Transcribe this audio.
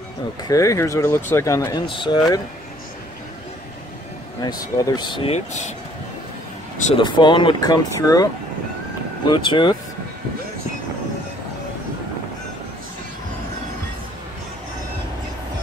Okay, here's what it looks like on the inside. Nice leather seats. So the phone would come through, Bluetooth.